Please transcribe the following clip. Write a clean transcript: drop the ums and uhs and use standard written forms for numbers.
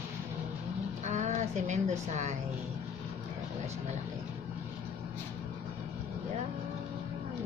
Ah, si Mendosay. Kaya pala siya malaki. Ayan.